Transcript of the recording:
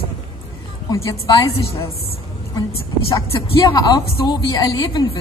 Und jetzt weiß ich es. Und ich akzeptiere auch so, wie er leben will.